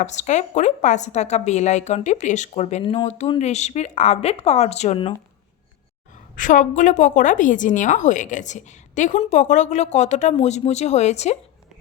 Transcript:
Subscribe করে পাশে থাকা বেল আইকনটি প্রেস করবেন নতুন রেসিপির আপডেট পাওয়ার জন্য। সবগুলো পকোড়া ভেজে নেওয়া হয়ে গেছে। দেখুন পকোড়াগুলো কতটা মুচমুচে হয়েছে।